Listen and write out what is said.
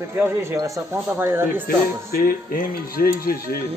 P, P, O, G, G, olha só quanta variedade de estampas. P, P, M, G e G, G.